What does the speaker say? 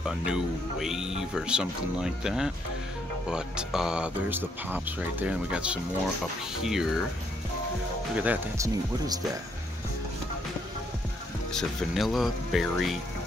A new wave or something like that. But there's the pops right there, and we got some more up here. Look at that, that's neat. What is that? It's a vanilla berry.